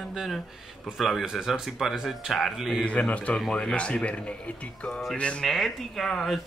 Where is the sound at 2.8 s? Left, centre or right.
Centre.